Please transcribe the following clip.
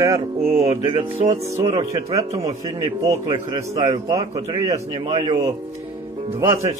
У 944-му фільмі «Поклик Христа і УПА», котрий я знімаю.